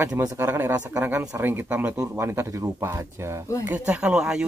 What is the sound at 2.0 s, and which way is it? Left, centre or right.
Speech, right.